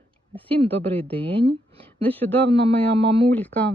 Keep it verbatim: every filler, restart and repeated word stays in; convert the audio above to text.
Всім добрий день. Нещодавно моя мамулька.